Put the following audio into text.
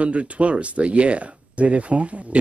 Tourists a year.